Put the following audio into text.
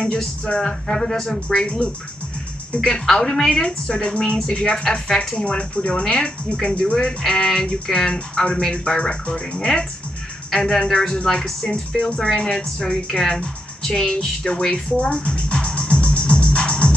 And just have it as a great loop. You can automate it, so that means if you have effects and you want to put on it, you can do it, and you can automate it by recording it. And then there's like a synth filter in it, so you can change the waveform.